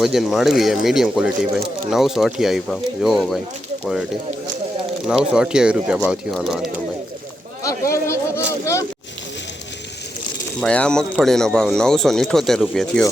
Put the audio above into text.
વજન માંડવી એ medium quality ભાઈ, 928 ભાવ. જોવો ભાઈ ક્વોલિટી, 928 રૂપિયા ભાવ થયો આનો આજનો ભાઈ. ભાઈ, આ મગફળીનો ભાવ 978 રૂપિયા થયો.